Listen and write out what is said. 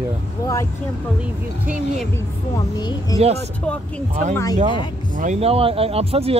Well, I can't believe you came here before me, and you're talking to my ex. I know. I'm friends with your